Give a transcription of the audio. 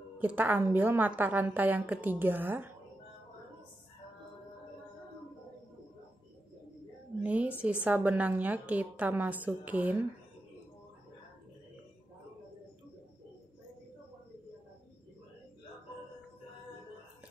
Kita ambil mata rantai yang ketiga. Ini sisa benangnya kita masukin.